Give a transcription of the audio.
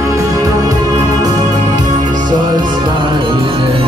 Sollst meinen.